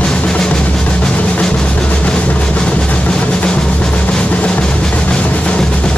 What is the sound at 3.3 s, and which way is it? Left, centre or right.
Drum, left.